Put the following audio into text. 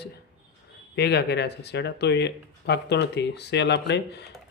ભેગા કર્યા છે છેડા, તો એ ભાગતો નથી. સેલ આપણે.